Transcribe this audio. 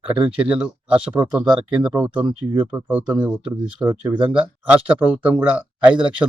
కఠిన చర్యలు రాష్ట్ర ప్రభుత్వం ద్వారా కేంద్ర ప్రభుత్వం నుంచి యూఏ ప్రభుత్వం మీద ఒత్తిడి తీసుకువచ్చే విధంగా రాష్ట్ర ప్రభుత్వం కూడా 5 లక్షల.